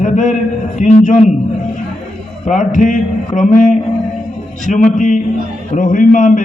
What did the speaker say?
এদের তিনজন প্রার্থী ক্রমে শ্রীমতী রহিমা।